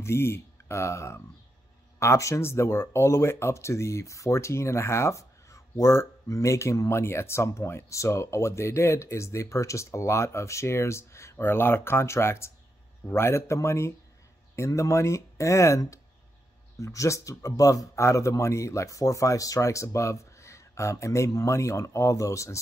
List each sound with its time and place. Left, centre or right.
0.0 s speech: left